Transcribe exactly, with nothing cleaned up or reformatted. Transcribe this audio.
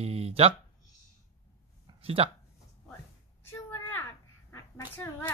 시작. 시작. 큐브를 아, 아, 맞추는 걸.